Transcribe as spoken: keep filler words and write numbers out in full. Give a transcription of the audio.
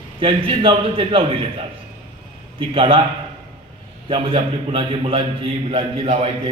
त्यांचीच नावं त्यांनी लावलेली आहेत आज. ती काढा. त्यामध्ये आपली कुणाची मुलांची बिलांची लावायची.